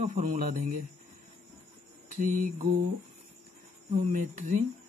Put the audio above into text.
Formula देंगे, trigonometry.